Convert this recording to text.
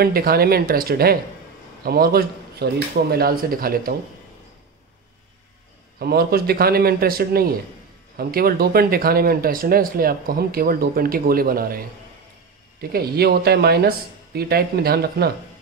दिखाने में इंटरेस्टेड हैं हम, और कुछ, सॉरी इसको मैं लाल से दिखा लेता हूँ, हम और कुछ दिखाने में इंटरेस्टेड नहीं है, हम केवल डोपेंट दिखाने में इंटरेस्टेड हैं, इसलिए आपको हम केवल डोपेंट के गोले बना रहे हैं। ठीक है, ये होता है minus P type में, ध्यान रखना।